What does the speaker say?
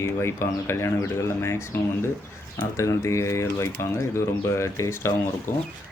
வைப்பாங்க. கல்யாண வீடுகளில் மேக்ஸிமம் வந்து நார்த்தங்காய் தீயல் வைப்பாங்க. இது ரொம்ப டேஸ்ட்டாகவும் இருக்கும்.